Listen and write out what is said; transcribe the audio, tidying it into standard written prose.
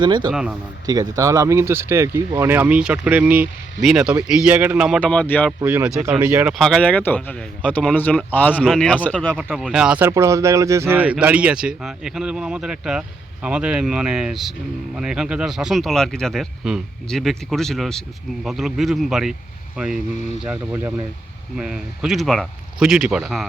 নেই তো? না না না। ঠিক আছে, তাহলে আমি কিন্তু সেটাই আর কি, মানে আমি চট করে এমনি দিই না, তবে এই জায়গাটার নাম্বারটা আমার দেওয়ার প্রয়োজন আছে, কারণ এই জায়গাটা ফাঁকা জায়গা তো, ফাঁকা জায়গা। হয়তো মানুষজন আসলো, হ্যাঁ, নিরাপত্তার ব্যাপারটা বলছি। হ্যাঁ, আসার পরে হয়তো দেখা গেলো যে সে দাঁড়িয়ে আছে। হ্যাঁ, এখানে যেমন আমাদের একটা, আমাদের মানে মানে এখানকার যারা শাসনতলা আর কি, যাদের যে ব্যক্তি করেছিল ভদ্রলোক বীরভূম বাড়ি, ওই জায়গাটা বলি আপনি খুজুটিপাড়া। খুজুটিপাড়া। হ্যাঁ।